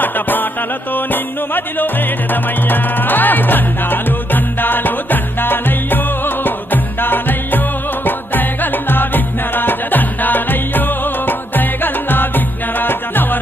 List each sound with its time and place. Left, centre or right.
0.0 s music: left